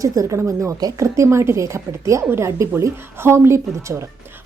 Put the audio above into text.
തീർക്കണമെന്നും ഒക്കെ കൃത്യമായിട്ട് രേഖപ്പെടുത്തിയ ഒരു അടിപൊളി ഹോംലി പൊതിച്ചോറ്.